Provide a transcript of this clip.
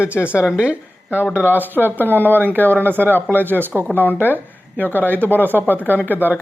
చేశారండి. కాబట్టి రాష్ట్ర వ్యాప్తంగా ఉన్నవారు ఇంకా ఎవరైనా సరే అప్లై చేసుకోకుండా ఉంటే ఈ యొక్క రైతు భరోసా పథకానికి.